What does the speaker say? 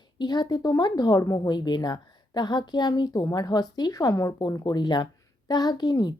ইহাতে তোমার ধর্ম হইবে না। তাহাকে আমি তোমার হস্তেই সমর্পণ করিলাম, তাহাকে নিতে।